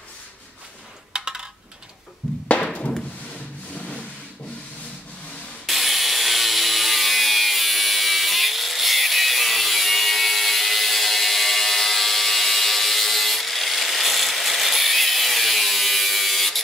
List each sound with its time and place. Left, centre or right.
1.1 s coin: centre
2.6 s music: centre
5.7 s wood: centre